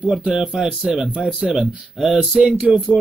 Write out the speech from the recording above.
Report 5757. Thank you for.